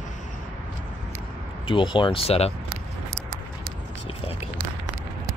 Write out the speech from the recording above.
Dual horn setup. Let's see if I can.